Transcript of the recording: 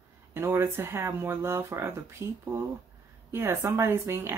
In order to have more love for other people. Yeah, somebody's being